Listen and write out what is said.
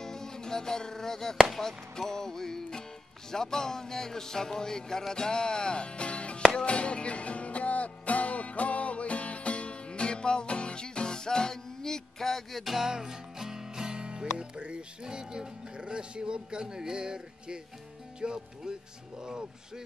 На дорогах подковы, заполняю собой города. Человек из меня толковый не получится никогда. Вы пришлите в красивом конверте теплых слов.